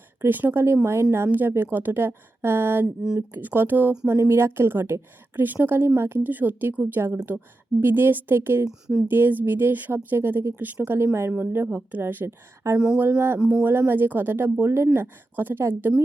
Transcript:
কৃষ্ণকালী মায়ের নাম জপে কতটা কত মানে মিরাক্কেল ঘটে। কৃষ্ণকালী মা কিন্তু সত্যিই খুব জাগ্রত। বিদেশ থেকে, দেশ বিদেশ সব জায়গা থেকে কৃষ্ণকালী মায়ের মন্দিরে ভক্তরা আসেন। আর মঙ্গলা মা যে কথাটা বললেন না, কথাটা একদমই।